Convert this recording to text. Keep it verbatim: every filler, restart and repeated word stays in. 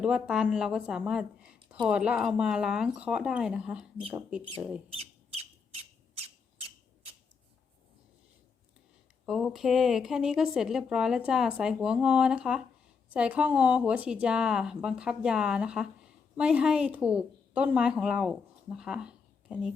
ว่าตันเราก็สามารถถอดแล้วเอามาล้างเคาะได้นะคะ นี่ก็ปิดเลย โอเค แค่นี้ก็เสร็จเรียบร้อยแล้วจ้า ใส่หัวงอนะคะ ใส่ข้องอหัวฉีดยา บังคับยานะคะ ไม่ให้ถูกต้นไม้ของเรานะคะ แค่นี้